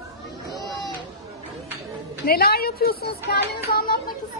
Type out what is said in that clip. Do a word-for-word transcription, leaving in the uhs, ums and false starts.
Neler yapıyorsunuz? Kendinizi anlatmak ister